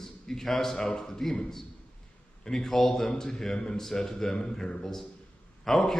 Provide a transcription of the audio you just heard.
He casts out the demons. And he called them to him and said to them in parables, How can